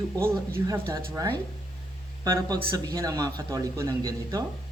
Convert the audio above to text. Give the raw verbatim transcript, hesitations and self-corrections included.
You all you have that right para pagsabihan ang mga Katoliko ng ganito?